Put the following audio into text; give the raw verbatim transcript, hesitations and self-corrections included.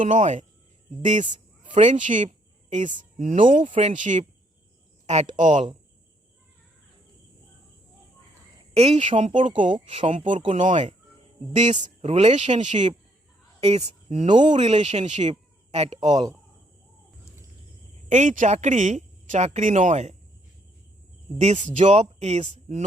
নয়। This friendship is no friendship at all. এই সম্পর্ক সম্পর্ক নয়। This relationship is no relationship at all. এই চাকরি চাকরি নয়। This job is.